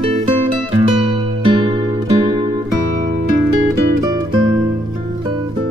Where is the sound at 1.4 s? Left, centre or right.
Centre.